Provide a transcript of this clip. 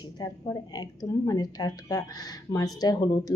তারপর একদম মানে টাটকা মাছটা হলুদ।